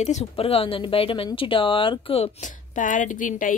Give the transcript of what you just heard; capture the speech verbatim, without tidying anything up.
అయితే సూపర్గా ఉందండి. బయట మంచి dark parrot green type.